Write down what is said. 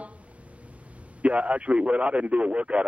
Yeah, actually, well, I didn't do a workout.